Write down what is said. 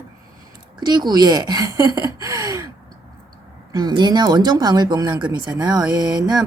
그리고 얘 얘는 원종 방울복랑금이잖아요. 얘는